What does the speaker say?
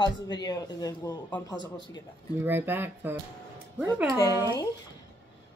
Pause the video and then we'll unpause it once we get back. We'll be right back, folks. We're back.